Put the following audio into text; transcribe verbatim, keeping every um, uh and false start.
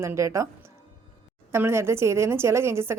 കേട്ടോ. നമ്മൾ നേരത്തെ ചെയ്തതിന് ചില ചേഞ്ചസ്.